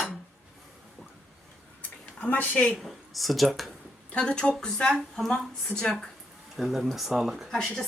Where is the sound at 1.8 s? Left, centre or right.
Left.